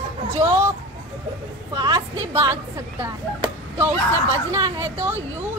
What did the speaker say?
जो फास्टली भाग सकता है, तो उससे बचना है तो यू.